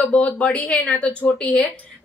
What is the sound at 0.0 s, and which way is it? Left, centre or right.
Speech, left.